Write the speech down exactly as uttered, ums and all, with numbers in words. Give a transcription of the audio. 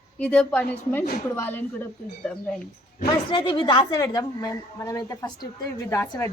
ఇదే పనిష్మెంట్. ఇప్పుడు వాళ్ళని కూడా పిలుద్దాం రండి. ఫస్ట్ అయితే ఇవి దాస పెడదాం. మేము- మనమైతే ఫస్ట్ అయితే ఇవి దాస పెడదాం.